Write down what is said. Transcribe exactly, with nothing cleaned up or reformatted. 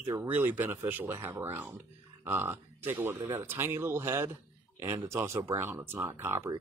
They're really beneficial to have around. Uh, take a look. They've got a tiny little head, and it's also brown. It's not coppery.